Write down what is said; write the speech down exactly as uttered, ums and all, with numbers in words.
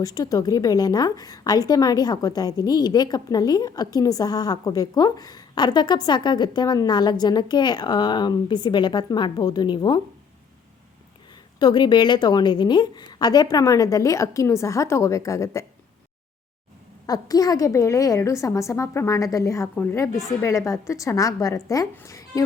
ಅಷ್ಟು ತೊಗರಿಬೇಳೆನ ಅಳತೆ ಮಾಡಿ ಹಾಕೋತಾ ಇದ್ದೀನಿ. ಇದೇ ಕಪ್ನಲ್ಲಿ ಅಕ್ಕಿನೂ ಸಹ ಹಾಕ್ಕೋಬೇಕು. ಅರ್ಧ ಕಪ್ ಸಾಕಾಗುತ್ತೆ. ಒಂದು ನಾಲ್ಕು ಜನಕ್ಕೆ ಬಿಸಿಬೇಳೆಭಾತ್ ಮಾಡ್ಬೋದು ನೀವು. ತೊಗರಿ ಬೇಳೆ ತೊಗೊಂಡಿದ್ದೀನಿ, ಅದೇ ಪ್ರಮಾಣದಲ್ಲಿ ಅಕ್ಕಿನೂ ಸಹ ತೊಗೋಬೇಕಾಗತ್ತೆ. ಅಕ್ಕಿ ಹಾಗೆ ಬೇಳೆ ಎರಡು ಸಮ ಸಮ ಪ್ರಮಾಣದಲ್ಲಿ ಹಾಕ್ಕೊಂಡ್ರೆ ಬಿಸಿಬೇಳೆಭಾತು ಚೆನ್ನಾಗಿ ಬರುತ್ತೆ. ನೀವು.